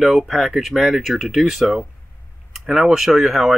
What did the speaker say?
Package Manager to do so, and I will show you how I